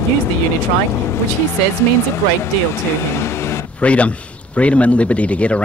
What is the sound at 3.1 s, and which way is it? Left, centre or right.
Vehicle, left.